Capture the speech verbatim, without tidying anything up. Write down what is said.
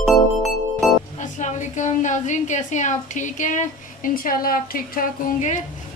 अस्सलाम वालेकुम नाज़रीन, कैसे हैं आप? ठीक हैं? इंशाअल्लाह आप ठीक ठाक होंगे।